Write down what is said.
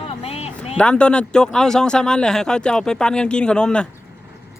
แม่ ดำตัวนั้นจกเอาสองสามอันเลย ให้เขาเจ้าไปปันกันกินขนมนะ